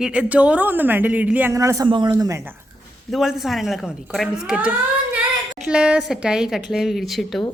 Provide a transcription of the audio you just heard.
ചോറും ഒന്നും വേണ്ട, ഇഡ്ഡലി അങ്ങനെയുള്ള സംഭവങ്ങളൊന്നും വേണ്ട. ഇതുപോലത്തെ സാധനങ്ങളൊക്കെ മതി. കുറേ ബിസ്ക്കറ്റും. കട്ടില് സെറ്റായി, കട്ടില് വിരിച്ചിട്ടു.